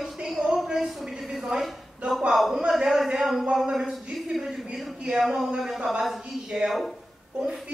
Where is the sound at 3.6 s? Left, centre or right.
Centre.